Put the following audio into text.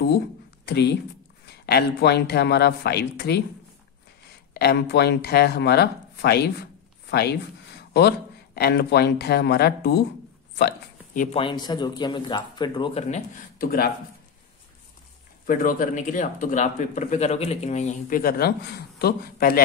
2 3, L point है हमारा 5 3, M point है हमारा 5 5 और एन पॉइंट है हमारा 2 5। ये पॉइंट्स है जो कि हमें ग्राफ पे ड्रॉ करने हैं। तो ग्राफ पे ड्रॉ करने के लिए आप तो ग्राफ पेपर पे करोगे, लेकिन मैं यहीं पे कर रहा हूँ। तो पहले